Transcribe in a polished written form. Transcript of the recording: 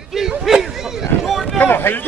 Come on, hey.